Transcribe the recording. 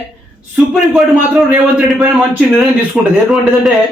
Supreme court మాత్రం రేవంత్ రెడ్డి పైన మంచి నిర్ణయం తీసుకుంటుంది. ఎటువంటిదంటే